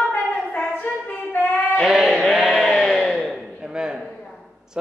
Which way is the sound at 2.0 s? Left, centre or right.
Centre.